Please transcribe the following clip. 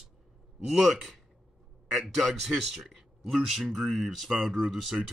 Look at Doug's history. Lucien Greaves, founder of the Satanic.